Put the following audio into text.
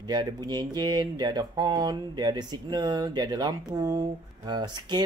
Dia ada bunyi enjin, dia ada horn, dia ada signal, dia ada lampu, scale.